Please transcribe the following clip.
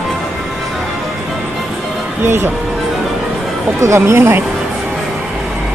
よいしょ。奥が見えない。